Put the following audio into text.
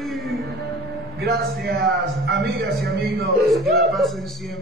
Gracias, amigas y amigos, que la pasen siempre.